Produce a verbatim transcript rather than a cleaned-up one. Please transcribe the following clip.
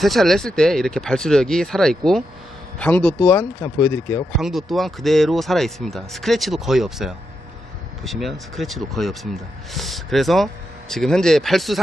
세차를 했을 때 이렇게 발수력이 살아있고 광도 또한 그냥 보여드릴게요. 광도 또한 그대로 살아있습니다. 스크래치도 거의 없어요. 보시면 스크래치도 거의 없습니다. 그래서 지금 현재 발수